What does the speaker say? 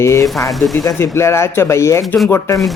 Fire তো দিতাছি player. আচ্ছা ভাই, একজন গড়টার মধ্যে।